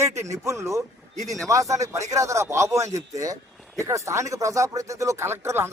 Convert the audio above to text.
నిపుణులు ఇది నివాసానికి పనికిరాదురా బాబు అని చెప్తే ఇక్కడ స్థానిక ప్రజాప్రతినిధులు, కలెక్టర్లు.